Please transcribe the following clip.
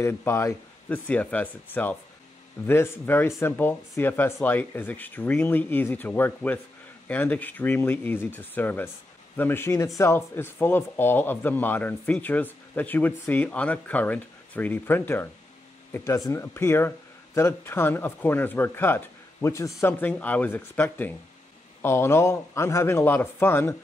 By the CFS itself. This very simple CFSLite is extremely easy to work with and extremely easy to service. The machine itself is full of all of the modern features that you would see on a current 3D printer. It doesn't appear that a ton of corners were cut, which is something I was expecting. All in all, I'm having a lot of fun.